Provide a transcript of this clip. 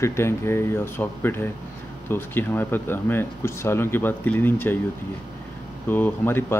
Tank है या soft पिट है तो उसकी हमारे पास हमें कुछ सालों के बाद क्लीनिंग चाहिए होती है। तो हमारी।